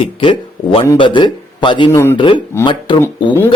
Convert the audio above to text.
9, 11 மற்றும் உங்கள்.